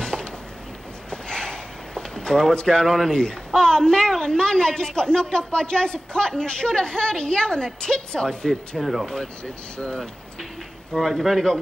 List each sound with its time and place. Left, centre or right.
0.0 s a sound: left
2.5 s speech: left
2.9 s speech: centre
3.2 s speech: left
8.7 s speech: centre
10.9 s speech: centre